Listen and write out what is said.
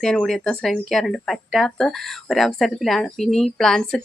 ഞാൻ ഓടിയെത്താൻ ശ്രമിക്കാറുണ്ട്. പറ്റാത്ത ഒരവസരത്തിലാണ് പിന്നെ ഈ പ്ലാന്റ്സ്.